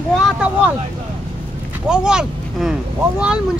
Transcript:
हो आतां वॉल, हो वॉल, हो वॉल म्हणजे.